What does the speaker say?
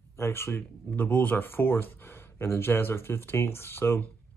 Actually, the Bulls are 4th and the Jazz are 15th. So